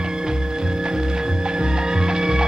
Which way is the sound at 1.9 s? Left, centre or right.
Right.